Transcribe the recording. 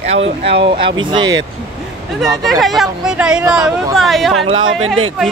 L L L พิเศษ จะขยับไปไหนล่ะไม่ไป ของเราเป็นเด็กพิ